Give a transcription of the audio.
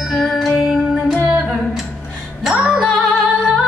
Circling the never. La la.